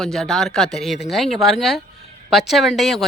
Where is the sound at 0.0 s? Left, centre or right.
Centre.